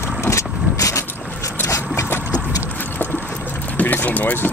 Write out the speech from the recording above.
Hear these little noises.